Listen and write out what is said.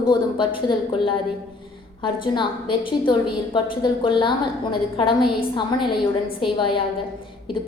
ஒருபோதும் பற்றுதல் கொள்ளாதே. அர்ஜுனா, வெற்றி தோல்வியில் பற்றுதல் கொள்ளாமல் உனது கடமையை சமநிலையுடன் செய்வாயாக. இது.